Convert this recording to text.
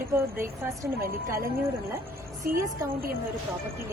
ഇപ്പോൾ ബ്രേക്ക്ഫാസ്റ്റിന് വേണ്ടി കലഞ്ഞൂരുള്ള CS county എന്നൊരു പ്രോപ്പർട്ടിയിൽ.